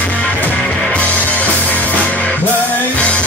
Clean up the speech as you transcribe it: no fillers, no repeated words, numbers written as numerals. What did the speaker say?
Play.